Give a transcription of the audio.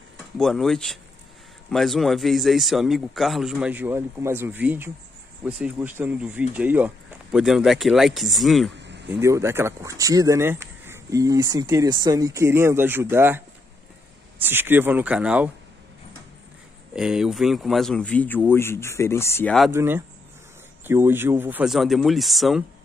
Boa noite. Mais uma vez aí, seu amigo Carlos Magioli com mais um vídeo. Vocês gostando do vídeo aí, ó, podendo dar aquele likezinho, entendeu? Dar aquela curtida, né? E se interessando e querendo ajudar, se inscreva no canal. Eu venho com mais um vídeo hoje diferenciado, né? Que hoje eu vou fazer uma demolição.